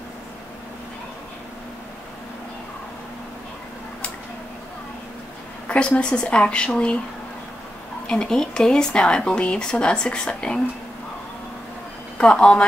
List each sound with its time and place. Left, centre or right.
5.7 s speech: centre
8.1 s speech: centre
12.2 s speech: centre